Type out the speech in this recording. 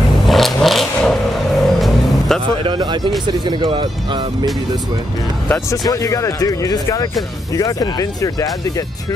That's what I don't know. I think he said he's going to go out maybe this way. That's just what you got to do. You just got to convince your dad to get two.